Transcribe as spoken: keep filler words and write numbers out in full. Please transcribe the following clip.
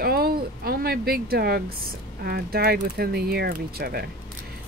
All, all my big dogs uh, died within the year of each other.